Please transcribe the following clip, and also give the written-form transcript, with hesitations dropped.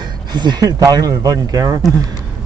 Talking to the fucking camera.